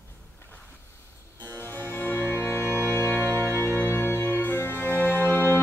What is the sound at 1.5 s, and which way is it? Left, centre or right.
Music, left.